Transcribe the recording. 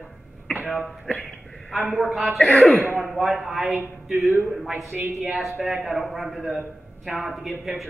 You know, I'm more concentrated on what I do and my safety aspect. I don't run to the talent to get pictures.